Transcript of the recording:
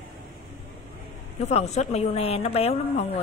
Cái phần sốt mayonnaise nó béo lắm mọi người.